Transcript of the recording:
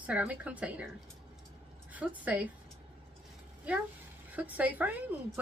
Ceramic container. Food safe. Yeah, food safe. I